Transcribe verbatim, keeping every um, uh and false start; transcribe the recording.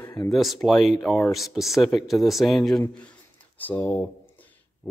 And this plate are specific to this engine. So